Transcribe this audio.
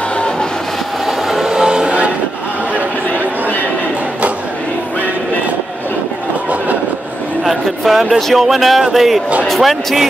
And confirmed as your winner, the 20.